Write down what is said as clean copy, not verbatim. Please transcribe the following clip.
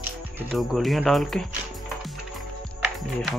ये दो गोलियां डाल के ये हम।